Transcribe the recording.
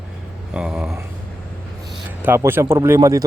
Oo. Tapos ang problema dito.